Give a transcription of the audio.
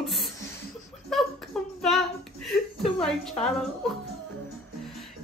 Welcome back to my channel.